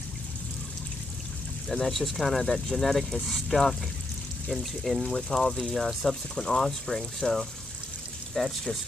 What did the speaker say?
And that's just kind of, that genetic has stuck in with all the subsequent offspring, so that's just